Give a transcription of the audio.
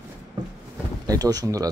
এটাও সুন্দর।